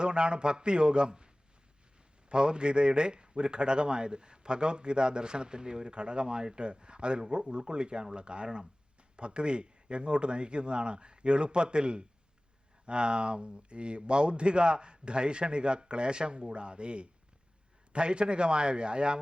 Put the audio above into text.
അതുകൊണ്ടാണ് ഭക്തിയോഗം ഭഗവത്ഗീതയുടെ ഒരു ഘടകമായത്, ഭഗവത്ഗീതാ ദർശനത്തിന്റെ ഒരു ഘടകമായിട്ട് അതിൽ ഉൾക്കൊള്ളിക്കാനുള്ള കാരണം. ഭക്തി എങ്ങോട്ട് നയിക്കുന്നതാണ്? എളുപ്പത്തിൽ ഈ ബൗദ്ധിക ധൈഷണിക ക്ലേശം കൂടാതെ, ധൈഷണികമായ വ്യായാമം.